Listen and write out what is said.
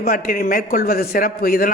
வழிபாட்டினை மேற்கொள்வது சிறப்பு. இதனால்.